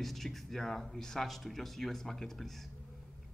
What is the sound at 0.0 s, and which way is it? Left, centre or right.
A man's voice, centre.